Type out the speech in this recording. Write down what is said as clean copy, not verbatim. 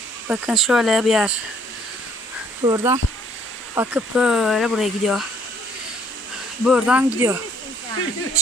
Bakın şöyle bir yer. Buradan akıp böyle buraya gidiyor. Buradan gidiyor.